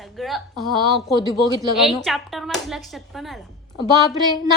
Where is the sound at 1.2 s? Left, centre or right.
Centre.